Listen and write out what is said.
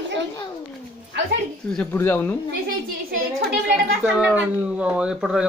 ଆଉ ଛାଡ଼ିକି। ତୁ ସେପଟୁ ଯାଉନୁ। ସେଇ ଛୋଟିଆ ପିଲାଟା ବା ସାମ୍ନା। ଏପଟେ।